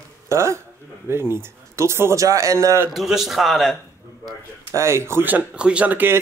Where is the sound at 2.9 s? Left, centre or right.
Centre.